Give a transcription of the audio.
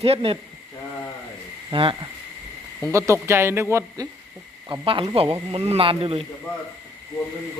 Test เน็ต ใช่ นะฮะ ผมก็ตกใจนึกว่าเอ๊ะกลับบ้านหรือเปล่าวะมันนานจังเลย แต่ว่ากลัวไม่มี